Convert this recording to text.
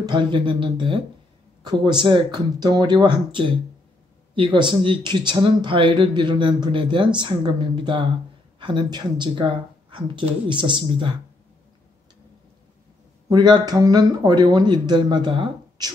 발견했는데 그곳에 금덩어리와 함께 이것은 이 귀찮은 바위를 밀어낸 분에 대한 상금입니다 하는 편지가 함께 있었습니다. 우리가 겪는 어려운 일들마다.